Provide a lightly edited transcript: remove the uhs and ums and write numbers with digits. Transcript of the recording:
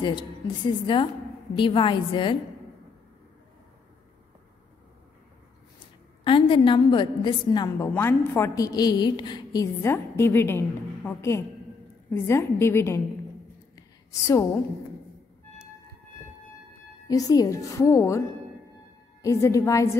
This is the divisor, and the number, this number 148 is the dividend. Okay, is the dividend. So you see here 4 is the divisor.